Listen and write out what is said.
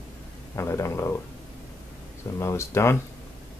and let them load. So now it's done.